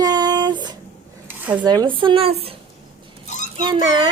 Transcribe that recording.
Hazır mısınız? Hemen.